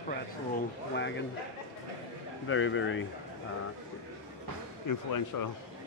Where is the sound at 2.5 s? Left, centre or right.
Left.